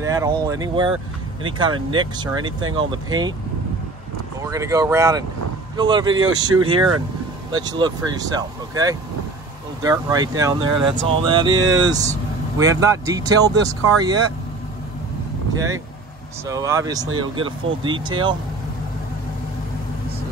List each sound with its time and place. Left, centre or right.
0.0 s speech: centre
4.5 s speech: centre
16.4 s speech: centre